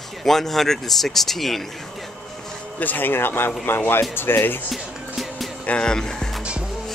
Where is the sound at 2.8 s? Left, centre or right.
Left.